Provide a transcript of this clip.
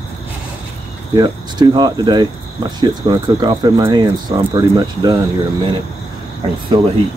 Yep, it's too hot today. My shit's gonna cook off in my hands, so I'm pretty much done here in a minute. I can feel the heat.